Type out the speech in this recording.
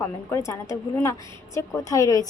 Comment করে জানাতে ভুলো না যে কোথায় রয়েছে।